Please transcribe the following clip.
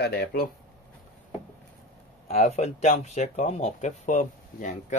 Là đẹp luôn. Ở bên trong sẽ có một cái form dạng.